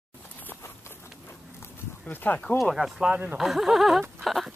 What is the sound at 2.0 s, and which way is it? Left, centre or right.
Speech, left.